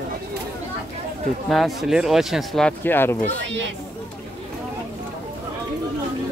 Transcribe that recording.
15 лир, очень сладкий арбуз.